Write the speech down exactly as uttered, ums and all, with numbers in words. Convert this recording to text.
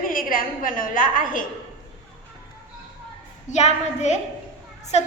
Milligram बनवला आहे. यामध्ये.